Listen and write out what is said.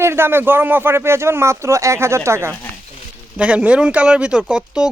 এর দামে গরম অফারে পেয়ে যাবেন মাত্র 1000 টাকা। হ্যাঁ। দেখেন মেরুন কালারের ভিতর কত।